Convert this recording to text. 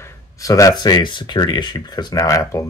So that's a security issue because now Apple